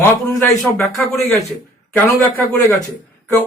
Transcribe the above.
মহাপুরুষরা এইসব ব্যাখ্যা করে গেছে। কেন ব্যাখ্যা করে গেছে?